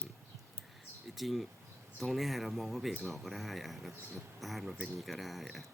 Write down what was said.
จริงๆตรงนี้เรามองว่าเบรกหลอกก็ได้อ่ะเราต้านมาเป็นนี้ก็ได้อ่ะ